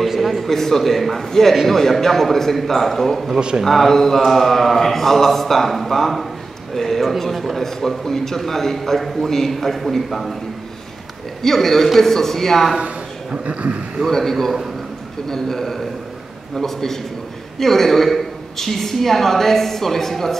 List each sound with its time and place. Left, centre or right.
0.0 s a man's voice: centre
3.3 s speech: right
3.6 s a man's voice: centre
11.4 s a man's voice: centre
13.3 s speech: right
14.0 s a man's voice: centre